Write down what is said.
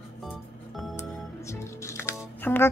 삼각.